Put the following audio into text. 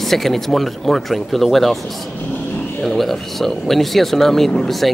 Second, it's monitoring to the weather office. And the weather office. So when you see a tsunami, it will be saying,